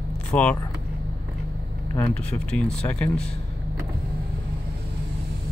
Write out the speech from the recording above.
For 10 to 15 seconds.